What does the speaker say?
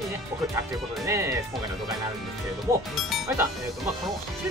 にね、送ったということでね、今回の動画になるんですけれども、あいさん、まあ、この爬虫